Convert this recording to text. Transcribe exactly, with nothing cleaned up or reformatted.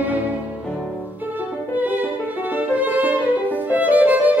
(no speech)